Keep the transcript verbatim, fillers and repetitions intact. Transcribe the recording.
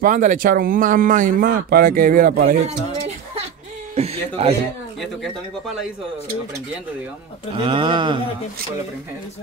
Panda le echaron más, más y más para que viera parejito. Y esto que, y esto que esto mi papá la hizo aprendiendo, digamos. Ah. Fue la primera.